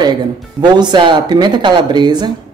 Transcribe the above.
Orégano. Vou usar pimenta calabresa.